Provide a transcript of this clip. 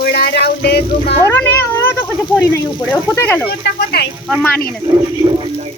ওরও নেই, ওরও তো কিছু পরি নাই উপরে। ও কোথায় গেল? কোথায়? ওর মা নিয়ে এনেছে।